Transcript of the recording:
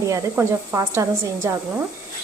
முடியாது, கொஞ்சம் ஃபாஸ்ட்டாக தான் செஞ்சாகணும்.